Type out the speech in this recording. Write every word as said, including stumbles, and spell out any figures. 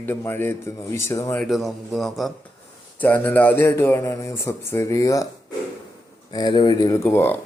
വീണ്ടും മഴയെത്തുന്നു. വിശദമായിട്ട് നമുക്ക് നോക്കാം. ചാനൽ ആദ്യമായിട്ട് കാണുകയാണെങ്കിൽ സബ്സ്ക്രൈബ് ചെയ്യുക. നേരെ വീഡിയോയിലേക്ക് പോകാം.